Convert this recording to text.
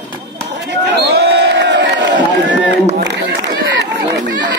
5 point.